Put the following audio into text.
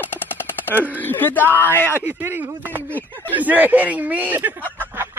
Get die! He's hitting. Who's hitting me? You're hitting me!